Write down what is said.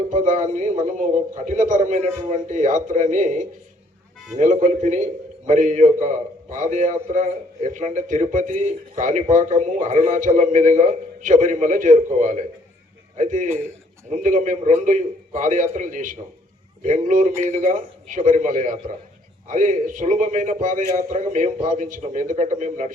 దాన్ని మనము కఠినతరమైనటువంటి యాత్రని నెలకొల్పిని. మరి ఈ యొక్క పాదయాత్ర ఎట్లా అంటే తిరుపతి, కాణిపాకము, అరుణాచలం మీదుగా శబరిమల చేరుకోవాలి. అయితే ముందుగా మేము 2 పాదయాత్రలు చేసినాం. బెంగళూరు మీదుగా శబరిమల యాత్ర. అదే సులభమైన పాదయాత్రగా మేము భావించినాం. ఎందుకంటే మేము